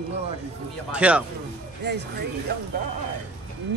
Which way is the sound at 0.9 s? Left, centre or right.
Centre.